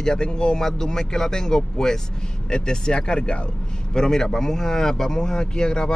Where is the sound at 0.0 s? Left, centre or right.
Centre.